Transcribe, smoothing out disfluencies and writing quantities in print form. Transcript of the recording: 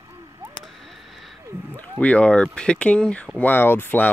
We are picking wildflowers.